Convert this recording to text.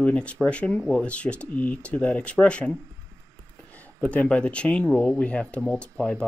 An expression, well, it's just e to that expression. But then by the chain rule, we have to multiply